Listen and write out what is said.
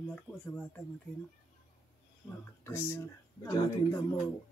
ከተወለድኩ 7 ዓመቴ ነው። ደስ ይላል። አመቱን ደግሞ።